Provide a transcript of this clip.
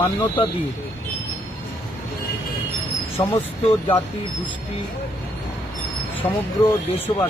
মান্যতা দিয়ে সমস্ত জাতি গোষ্ঠী সমগ্র দেশবাসী।